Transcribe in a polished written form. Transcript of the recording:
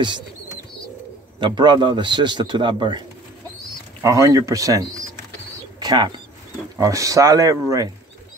Is the brother or the sister to that bird. 100% cap. A solid red.